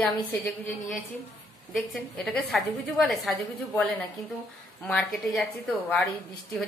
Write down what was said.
আমি সেজে গুজে নিয়েছি, দেখছেন? এটাকে সাজুগুজু বলে, সাজুগুজু বলে না, কিন্তু মার্কেটে যাচ্ছি তো, আর এই বৃষ্টি হচ্ছে।